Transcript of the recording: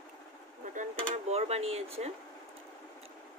মাটনটা আমার বর বানিয়েছে।